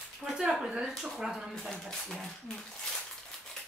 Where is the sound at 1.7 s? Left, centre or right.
Centre.